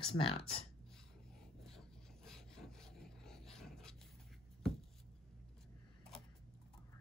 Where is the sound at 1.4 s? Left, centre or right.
Centre.